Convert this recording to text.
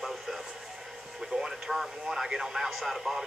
Both of them. We go into turn one. I get on the outside of Bobby.